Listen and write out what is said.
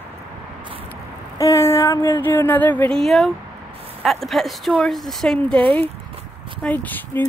And I'm gonna do another video at the pet stores the same day. My new